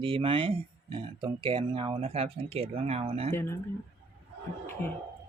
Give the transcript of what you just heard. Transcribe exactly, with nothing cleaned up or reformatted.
ดีไหมอ่าตรงแกนเงานะครับ สังเกตว่าเงานะ เดี๋ยวนะพี่โอเค